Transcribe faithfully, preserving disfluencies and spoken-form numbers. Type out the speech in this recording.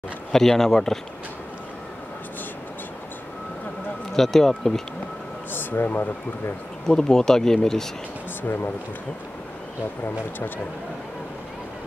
Haryana border. जाते हो आप कभी? सवाई माधोपुर गए। वो तो बहुत आगे है मेरे से। सवाई माधोपुर है, वहाँ पर हमारे चाचा है।